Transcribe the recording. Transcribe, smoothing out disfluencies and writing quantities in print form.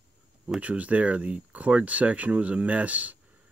which was there. The card section was a mess.